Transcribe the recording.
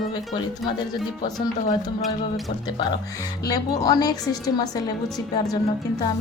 করি। তোমাদের যদি পছন্দ হয় তোমরা ওইভাবে করতে পারো। লেবুর অনেক সিস্টেম আছে লেবু চিপার জন্য, কিন্তু আমি।